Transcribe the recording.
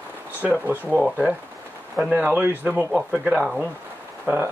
surplus water, and then I'll ease them up off the ground.